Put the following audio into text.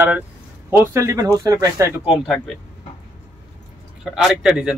আর wholesale দিবেন, হোলসেলের প্রাইসটা একটু কম থাকবে। আরেকটা ডিজাইন।